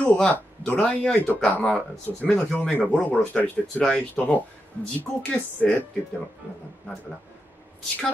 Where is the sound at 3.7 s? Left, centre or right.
Centre.